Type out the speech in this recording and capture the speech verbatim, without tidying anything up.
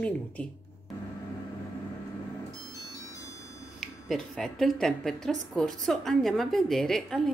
Minuti. Perfetto, il tempo è trascorso, andiamo a vedere all'interno.